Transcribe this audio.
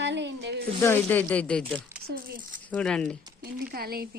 ఇద్దో ఇద్దో ఇద్దో ఇద్దో ఇద్దో చూడండి.